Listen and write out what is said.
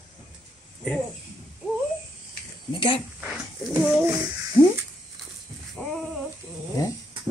Eh? Megan. Eh?